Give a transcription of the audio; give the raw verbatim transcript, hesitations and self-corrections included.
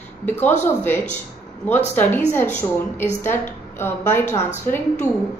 Because of which, what studies have shown is that uh, by transferring two